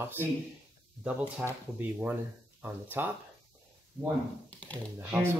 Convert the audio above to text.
8. Double tap will be one on the top. 1. And the house.